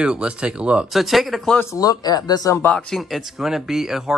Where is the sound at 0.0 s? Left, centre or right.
Right.